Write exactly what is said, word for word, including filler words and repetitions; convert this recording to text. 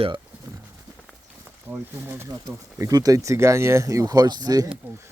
Oj, tu można to. I tutaj cyganie i uchodźcy.